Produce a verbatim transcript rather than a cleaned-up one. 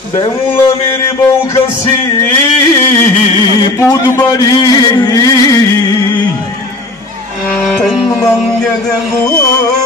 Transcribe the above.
Devla miri bolkasi budbari. Tenman gedevu.